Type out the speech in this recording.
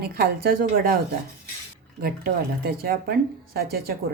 आणि खालचा जो गडा होता घट्टवाला, त्याच्या आपण साच्याच्या.